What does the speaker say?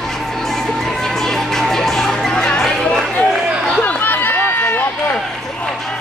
Walker.